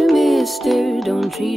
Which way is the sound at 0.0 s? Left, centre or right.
Centre.